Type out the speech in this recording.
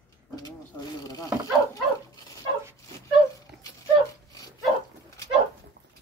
Vamos abriendo por acá.